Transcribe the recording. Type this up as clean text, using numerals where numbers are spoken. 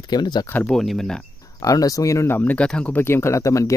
ka·emina jakkalbo inemina. Aro na·song iano namnikatangkoba game kal·na gita man·gen.